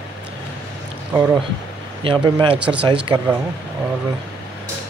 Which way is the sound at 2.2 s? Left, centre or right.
Centre.